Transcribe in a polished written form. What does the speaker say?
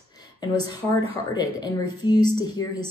and was hard-hearted and refused to hear his